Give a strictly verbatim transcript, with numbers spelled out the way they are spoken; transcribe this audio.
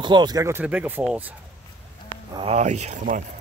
Close. Gotta go to the bigger falls. Ah, come on.